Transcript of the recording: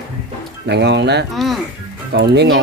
Là ngon đó. Ừ. Còn miếng ngon.